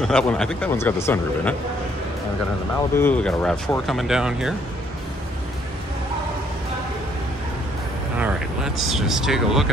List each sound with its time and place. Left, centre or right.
0.0 s speech: centre
3.0 s speech: centre
8.2 s speech: centre